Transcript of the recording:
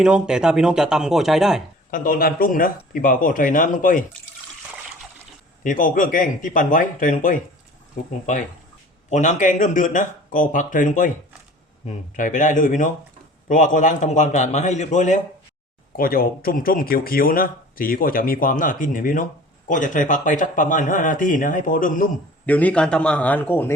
พี่น้อง แต่ถ้าพี่น้องจะตำก็ใช้ได้ ขั้นตอนการปรุงนะ พี่บ่าวก็ใส่น้ำลงไป ทีนี้ก็เอาเครื่องแกงที่ปั่นไว้ใส่ลงไป คลุกลงไป พอน้ำแกงเริ่มเดือดนะ ก็เอาผักใส่ลงไป ใส่ไปได้เลยพี่น้อง เพราะว่าก็ล้างทำความสะอาดมาให้เรียบร้อยแล้ว ก็จะออกส้มๆ เขียวๆ นะ สีก็จะมีความน่ากินนะพี่น้อง ก็จะใส่ผักไปสักประมาณ 5 นาทีนะ ให้พอเริ่มนุ่ม เดี๋ยวนี้การทำอาหารก็เน้น